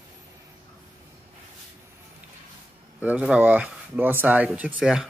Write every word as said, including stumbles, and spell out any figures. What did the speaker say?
Bây giờ em sẽ vào đo size của chiếc xe.